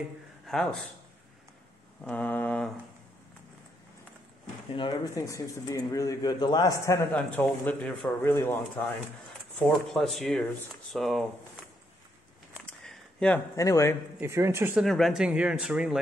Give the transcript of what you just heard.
house. You know, everything seems to be in really good. The last tenant, I'm told, lived here for a really long time, 4+ years. So, yeah, anyway, if you're interested in renting here in Serene Lake,